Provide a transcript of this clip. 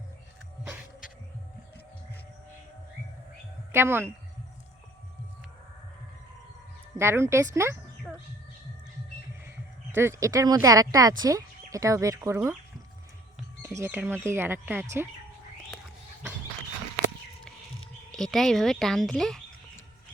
কেমন? দারুণ টেস্ট না? তো এটার মধ্যে আরেকটা আছে, এটাও বের করব। এই যে এটার মধ্যে আরেকটা আছে, এটা এইভাবে টান দিলে।